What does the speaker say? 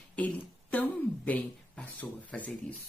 Ele também passou a fazer isso.